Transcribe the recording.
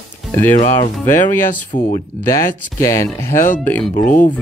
There are various food that can help improve.